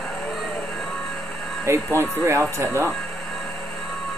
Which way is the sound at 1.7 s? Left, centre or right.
Right.